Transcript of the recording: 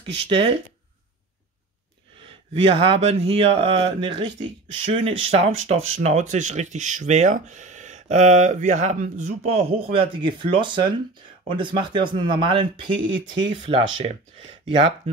Gestell. Wir haben hier eine richtig schöne Schaumstoffschnauze, ist richtig schwer. Wir haben super hochwertige Flossen und das macht ihr aus einer normalen PET-Flasche. Ihr habt einen